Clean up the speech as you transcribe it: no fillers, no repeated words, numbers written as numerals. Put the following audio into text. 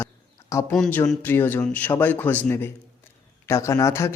আপনজন প্রিয়জন সবাই খোঁজ নেবে। টাকা না থাকলে।